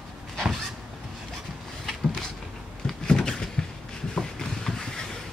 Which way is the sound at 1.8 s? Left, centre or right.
Centre.